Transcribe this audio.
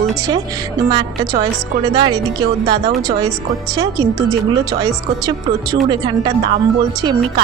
বলছে মা একটা চয়েস করে দাও, আর এদিকে ওর দাদাও চয়েস করছে, কিন্তু যেগুলো চয়েস করছে প্রচুর এখানটা দাম বলছে। এমনি।